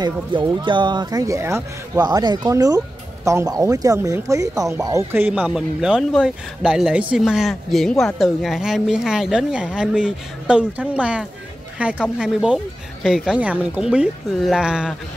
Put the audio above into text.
Phục vụ cho khán giả và ở đây có nước toàn bộ hết trơn, miễn phí toàn bộ khi mà mình đến với đại lễ Sima diễn qua từ ngày 22 đến ngày 24 tháng 3 2024. Thì cả nhà mình cũng biết là.